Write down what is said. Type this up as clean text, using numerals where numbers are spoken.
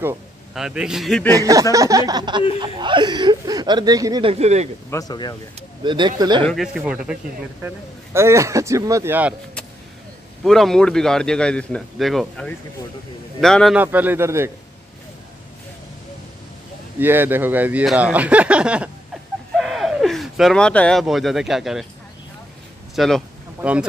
को। हाँ देख ली, देख ली, सब देख ली। अरे देखी नहीं ढंग से, देख। बस हो गया, हो गया। देख तो ले। अरे इसकी फोटो तो खींचने से पहले। अरे यार चिमत यार, पूरा मूड बिगाड़ दिया गाइस इसने। देखो अब इसकी फोटो खींचने। ना ना ना, पहले इधर देख, ये देखो गाइस, ये रहा। शर्माता है बहुत ज्यादा, क्या करे। चलो तो हम।